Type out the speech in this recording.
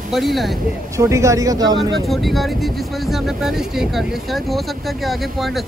बड़ी लाएं, छोटी गाड़ी का काम नहीं। छोटी गाड़ी थी जिस वजह से हमने पहले स्टे कर लिया। शायद हो सकता है कि आगे पॉइंट।